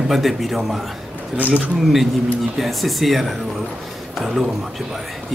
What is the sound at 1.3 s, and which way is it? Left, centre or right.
Speech, right.